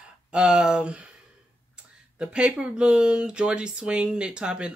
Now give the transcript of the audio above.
The Paper Moon Georgie Swing knit top in